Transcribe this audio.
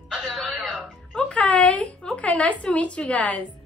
Australia. Okay, nice to meet you guys.